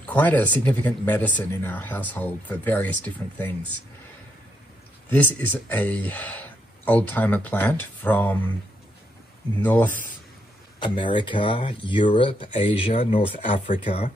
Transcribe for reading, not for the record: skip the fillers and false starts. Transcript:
Quite a significant medicine in our household for various different things. This is a oldtimer plant from North America, Europe, Asia, North Africa.